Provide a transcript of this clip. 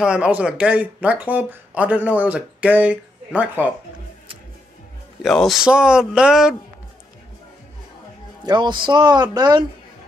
Time I was in a gay nightclub. I didn't know it was a gay nightclub. Yo, what's up, dude? Yo, what's up, dude?